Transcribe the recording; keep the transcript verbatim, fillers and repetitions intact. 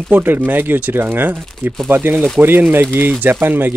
Imported Maggi வச்சுருக்காங்க. இப்போ பார்த்தீங்கன்னா இந்த கொரியன் மேகி, ஜப்பான் மேகி.